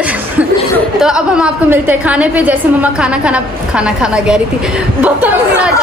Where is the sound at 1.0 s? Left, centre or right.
Centre.